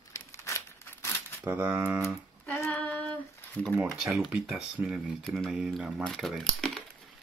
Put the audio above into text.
¡Tada! ¡Tada! Son como chalupitas, miren, y tienen ahí la marca de.